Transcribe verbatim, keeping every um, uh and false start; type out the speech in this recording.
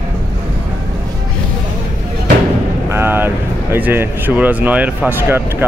আর এই যে শুভরাজ নয়ের ফার্স্ট কাট।